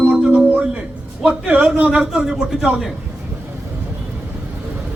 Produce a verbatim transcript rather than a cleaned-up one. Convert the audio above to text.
ഫോണില്ലേ, ഒറ്റ ഏറിനാ നിലത്തെറിഞ്ഞ് പൊട്ടിച്ചളഞ്ഞ്.